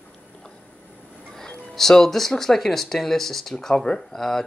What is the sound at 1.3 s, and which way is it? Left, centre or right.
Speech, centre.